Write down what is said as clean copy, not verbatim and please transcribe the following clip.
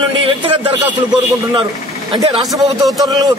నుండి వ్యక్తిగత దరఖాస్తులు కోరుకుంటున్నారు. అంటే రాష్ట్ర ప్రభుత్వ ఉత్తర్వులు.